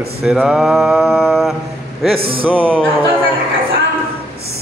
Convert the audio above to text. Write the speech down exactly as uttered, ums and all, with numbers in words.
Será eso.